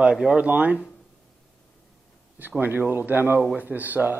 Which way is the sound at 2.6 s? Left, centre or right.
Right.